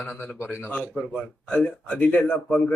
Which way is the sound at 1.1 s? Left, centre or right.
Centre.